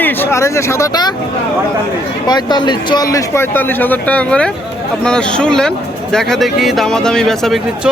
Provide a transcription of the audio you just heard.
আর এই যে সাদাটা 45, 44, 45 হাজার টাকা করে আপনারা শুনলেন। দেখা দেখি দামাদামি বেচা বিক্রি।